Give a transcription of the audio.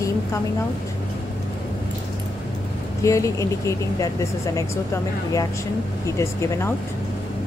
Steam coming out, clearly indicating that this is an exothermic reaction. Heat is given out.